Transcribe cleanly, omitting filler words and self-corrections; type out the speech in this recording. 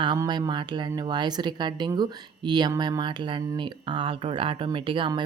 ఆ అమ్మాయి మాట్లాడిన వాయిస్ రికార్డింగు, ఈ అమ్మాయి మాట్లాడిన ఆటోమేటిక్గా అమ్మాయి.